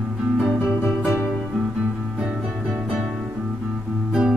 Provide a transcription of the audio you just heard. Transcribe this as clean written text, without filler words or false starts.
(no speech)